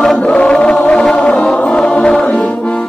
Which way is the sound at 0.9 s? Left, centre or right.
Centre.